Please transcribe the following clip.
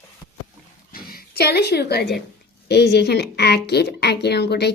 চলো শুরু করা যাক। এই যে এখানে একের অঙ্কটা।